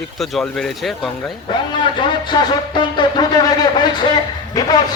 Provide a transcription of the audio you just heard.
অতিরিক্ত জল বেড়েছে গঙ্গায়। গঙ্গার জলোচ্ছ্বাস অত্যন্ত দ্রুত বেগে বইছে, বিপদ।